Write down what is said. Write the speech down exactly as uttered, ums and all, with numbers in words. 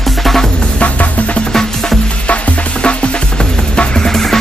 (no speech)